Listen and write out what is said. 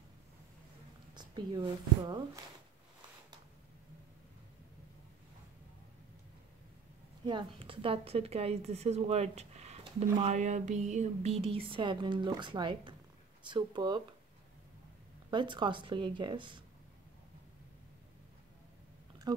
It's beautiful. Yeah, so that's it, guys. This is what the Maria BD7 looks like. Superb, but it's costly, I guess.